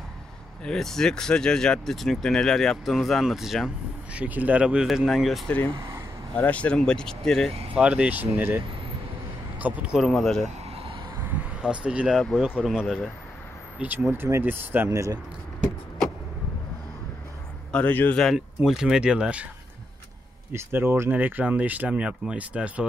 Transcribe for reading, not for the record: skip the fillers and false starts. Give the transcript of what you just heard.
Evet, size kısaca Cadde Tuning'de neler yaptığımızı anlatacağım. Şu şekilde araba üzerinden göstereyim. Araçların body kitleri, far değişimleri, kaput korumaları, pastacılığa boya korumaları, iç multimedya sistemleri, aracı özel multimedyalar, ister orijinal ekranda işlem yapma, ister